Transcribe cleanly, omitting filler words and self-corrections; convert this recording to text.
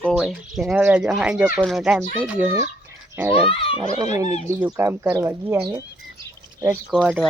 હોય ને હવે જો હાંજકોનો ટાઈમ થઈ ગયો છે. હવે મારા મમ્મીની બીજું કામ કરવા ગયા છે, રજકો વાઢવા.